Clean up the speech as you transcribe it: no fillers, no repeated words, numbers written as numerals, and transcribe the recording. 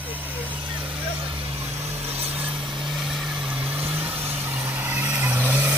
(no speech)